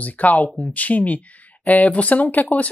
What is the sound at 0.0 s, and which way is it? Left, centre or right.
Speech, left.